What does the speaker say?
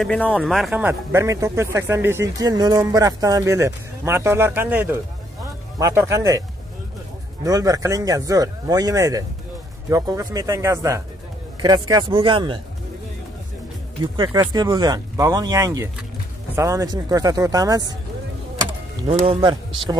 Binoan, marhamat, 1985-yil 011 avtomobili. Motorlar qanday edi? Motor qanday? 01 qilingan, zo'r, moy yemaydi. Yoqilg'isi metan gazda. Kraskasi bo'lganmi? Yupqa kraska bo'lgan, balon yangi. Salon ichini ko'rsatib o'tamiz. 011 ishqi.